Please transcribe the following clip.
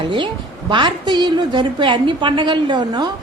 భారతీయులు జరిపే అన్ని పండుగల్లోనూ.